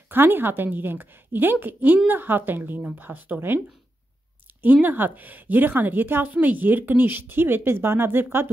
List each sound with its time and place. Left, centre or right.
0.1 s a woman's voice: right
4.8 s a woman's voice: right